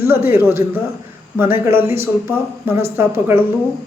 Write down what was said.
ಇಲ್ಲದೆ ಇರೋದ್ರಿಂದ ಮನೆಗಳಲ್ಲಿ ಸ್ವಲ್ಪ ಮನಸ್ತಾಪಗಳಲ್ಲೂ.